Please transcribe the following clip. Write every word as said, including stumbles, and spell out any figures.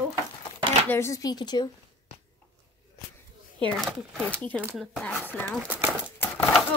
Yep, there's his Pikachu. Here, here, you can open the packs now.